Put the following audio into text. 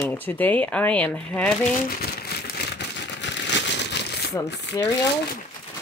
Today I am having some cereal.